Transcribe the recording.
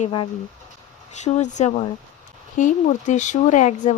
ठेवावी. शूजजवळ. ही मूर्ती शू रॅकजवळ.